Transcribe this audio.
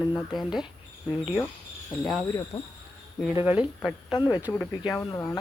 ഇന്നത്തെ എന്റെ വീഡിയോ. എല്ലാവരും അപ്പം വീടുകളിൽ പെട്ടെന്ന് വെച്ച് പിടിപ്പിക്കാവുന്നതാണ്.